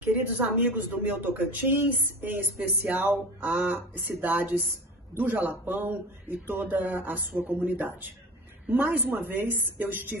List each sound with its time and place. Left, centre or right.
0.0 s a woman's voice: right